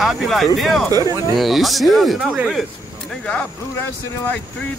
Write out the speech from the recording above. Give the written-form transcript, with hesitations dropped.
I be like, damn. Yeah, you see it. I'm rich. Nigga, I blew that shit in like 3